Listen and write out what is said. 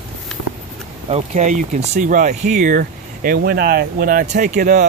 Okay, you can see right here, and when I take it up